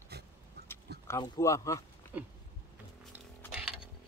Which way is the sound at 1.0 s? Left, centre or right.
Centre.